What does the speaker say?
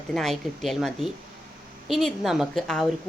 ത്തിനായി കിട്ടിയാൽ മതി. ഇനി ഇത് നമുക്ക് ആ ഒരു